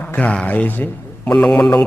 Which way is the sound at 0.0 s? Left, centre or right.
Left.